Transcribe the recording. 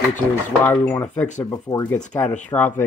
which is why we want to fix it before it gets catastrophic.